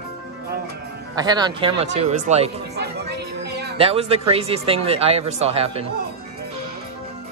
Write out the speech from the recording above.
I had it on camera too. It was like, that was the craziest thing that I ever saw happen.